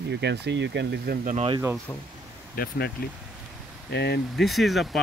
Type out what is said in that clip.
You can see, you can listen the noise also, definitely. And this is a part.